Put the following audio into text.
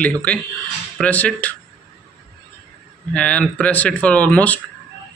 Okay, press it and press it for almost.